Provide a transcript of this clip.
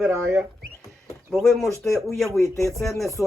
Збираю. Бо ви можете уявити, це не.